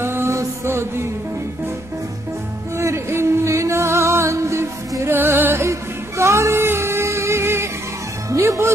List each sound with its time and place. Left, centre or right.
0.0 s music: right
2.8 s music: right